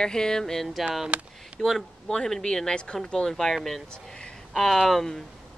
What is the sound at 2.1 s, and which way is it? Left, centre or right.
Speech, centre.